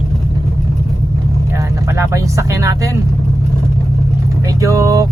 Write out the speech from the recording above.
Yan, napalaban yung sasakyan natin. Medyo